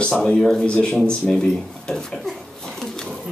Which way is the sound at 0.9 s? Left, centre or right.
Centre.